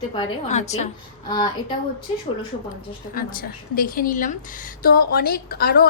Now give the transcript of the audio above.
পারে অনেকে। এটা হচ্ছে 1650 টাকা। আচ্ছা, দেখে নিলাম। তো অনেক আরো।